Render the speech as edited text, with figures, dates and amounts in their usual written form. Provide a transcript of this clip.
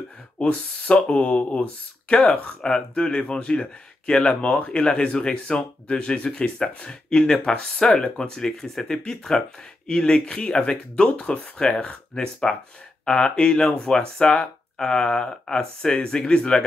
au cœur de l'évangile, qui est la mort et la résurrection de Jésus-Christ. Il n'est pas seul quand il écrit cette épître, il écrit avec d'autres frères, n'est-ce pas? Et il envoie ça à ces églises de la